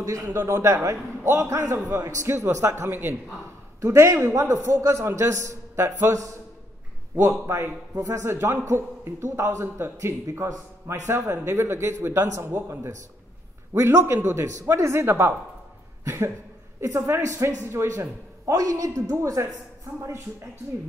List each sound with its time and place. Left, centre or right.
0.0 s a man's voice: right
16.0 s a sound: right
16.8 s a man's voice: right